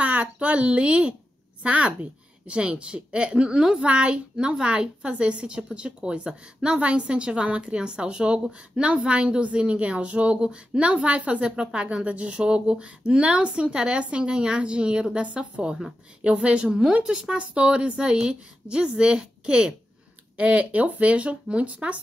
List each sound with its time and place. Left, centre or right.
0.0 s a child's voice: right